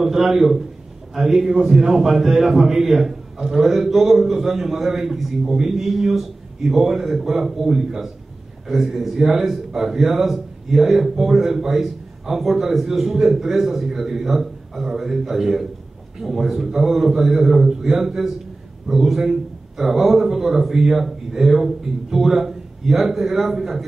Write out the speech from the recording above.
Contrario, alguien que consideramos parte de la familia. A través de todos estos años, más de 25.000 niños y jóvenes de escuelas públicas, residenciales, barriadas y áreas pobres del país han fortalecido sus destrezas y creatividad a través del taller. Como resultado de los talleres de los estudiantes, producen trabajos de fotografía, video, pintura y artes gráficas que